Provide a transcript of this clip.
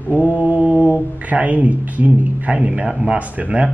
O KineMaster, né?